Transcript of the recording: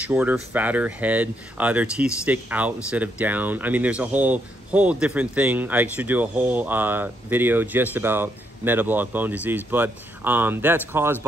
Shorter, fatter head. Their teeth stick out instead of down. I mean, there's a whole different thing. I should do a whole video just about metabolic bone disease, but that's caused by